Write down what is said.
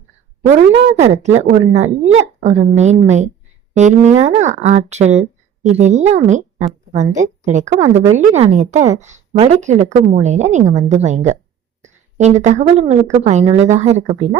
பொருளாதாரத்துல ஒரு நல்ல ஒரு மேன்மை, நேர்மையான ஆற்றல், இது எல்லாமே நமக்கு வந்து கிடைக்கும். அந்த வெள்ளி நாணயத்தை வடகிழக்கு மூலையில நீங்க வந்து வைங்க. இந்த தகவல் உங்களுக்கு பயனுள்ளதாக இருக்கு அப்படின்னா.